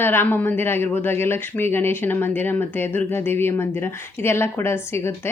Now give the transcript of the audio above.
ರಾಮ ಮಂದಿರ ಆಗಿರ್ಬೋದು, ಹಾಗೆ ಲಕ್ಷ್ಮೀ ಗಣೇಶನ ಮಂದಿರ ಮತ್ತು ದುರ್ಗಾದೇವಿಯ ಮಂದಿರ ಇದೆಲ್ಲ ಕೂಡ ಸಿಗುತ್ತೆ.